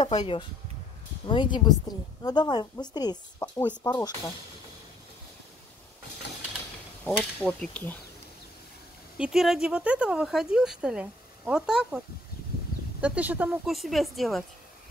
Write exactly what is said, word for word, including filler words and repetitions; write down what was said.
Пойдешь? Ну иди быстрее. Ну давай быстрее. Ой, с порожка. Вот попики. И ты ради вот этого выходил, что ли? Вот так вот? Да ты же это мог у себя сделать.